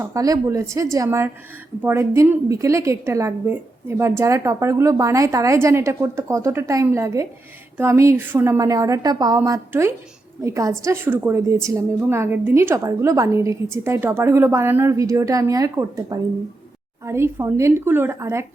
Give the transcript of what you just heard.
সকালে বলেছে যে আমার পরের দিন বিকেলে কেকটা লাগবে। এবার যারা টপারগুলো বানায় তারাই জানে এটা করতে কতটা টাইম লাগে। তো আমি শোনা মানে অর্ডারটা পাওয়া মাত্রই এই কাজটা শুরু করে দিয়েছিলাম এবং আগের দিনই টপারগুলো বানিয়ে রেখেছি। তাই টপারগুলো বানানোর ভিডিওটা আমি আর করতে পারিনি। আর এই ফন্ডেন্টগুলোর আর একটা